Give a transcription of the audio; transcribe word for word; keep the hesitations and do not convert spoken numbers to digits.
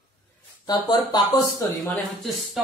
তারপর পাকস্থলী মানে হচ্ছে।